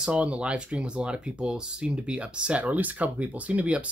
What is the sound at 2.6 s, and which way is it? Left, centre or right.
Speech, right.